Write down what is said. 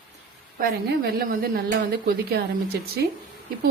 பாருங்க, வெல்லம் வந்து நல்லா வந்து கொதிக்க ஆரம்பிச்சிடுச்சு. இப்போ